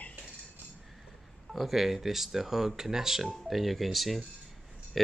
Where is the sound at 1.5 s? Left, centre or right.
Centre.